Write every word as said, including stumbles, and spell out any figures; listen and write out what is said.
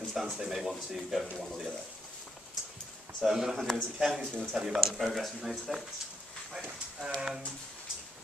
Circumstance, they may want to go for one or the other. So I'm going to hand you over to Ken, who's going to tell you about the progress we've made to date. Right. Um,